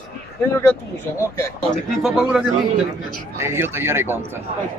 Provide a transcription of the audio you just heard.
Meglio Gattuso, ok. Chi fa paura dell'Inter invece? E io toglierei Conte.